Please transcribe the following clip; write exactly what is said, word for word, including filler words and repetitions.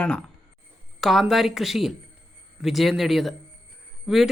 കാന്താരി കൃഷിയിൽ വിജയം നേടിയത്. വീട്ടിൽ.